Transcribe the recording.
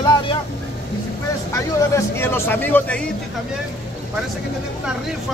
Área. Y si puedes, ayúdales. Y a los amigos de Iti también. Parece que tienen una rifa.